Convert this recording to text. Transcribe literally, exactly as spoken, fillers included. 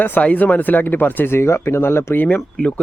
Size മനസ്സിലാക്കിയിട്ട് purchase ചെയ്യുക. പിന്നെ നല്ല പ്രീമിയം ലുക്ക്.